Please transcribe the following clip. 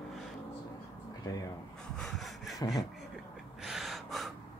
그래요.